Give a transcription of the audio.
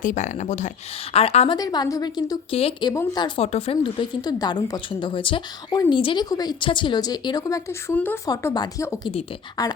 পারে না বোধহয়। আর আমাদের বান্ধবীর কিন্তু কেক এবং তার ফটো ফ্রেম দুটোই কিন্তু দারুণ পছন্দ হয়েছে। ওর নিজেরই খুব ইচ্ছা ছিল যে এরকম একটা সুন্দর ফটো বাঁধিয়ে ওকে দিতে। আর।